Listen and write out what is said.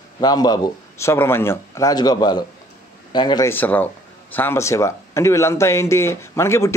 రాంబాబు, సుబ్రహ్మణ్యం, రాజగోపాలు, వెంకటేశ్వరరావు, సాంబశివ అంటే వీళ్ళంతా ఏంటి మనకే పుట్టారు.